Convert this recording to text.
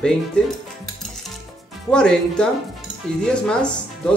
20, 40 y 10 más,